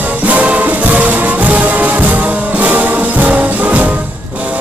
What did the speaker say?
(no speech)